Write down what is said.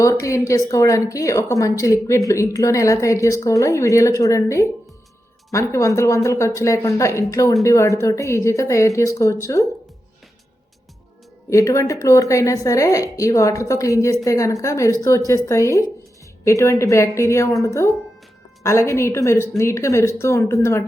Floor clean చేసుకోవడానికి ఒక మంచి లిక్విడ్ ఇంట్లోనే ఎలా తయారు చేసుకోవాలో ఈ వీడియోలో చూడండి. మనకి వందలు వందలు ఖర్చు లేకుండా ఇంట్లో ఉండి వాటితోటి ఈజీగా తయారు చేసుకోవచ్చు. ఎటువంటి ఫ్లోర్కైనా సరే ఈ వాటర్తో క్లీన్ చేస్తే కనుక మెరుస్తూ వచ్చేస్తాయి. ఎటువంటి బ్యాక్టీరియా ఉండదు. అలాగే నీట్గా మెరుస్తూ ఉంటుందన్నమాట.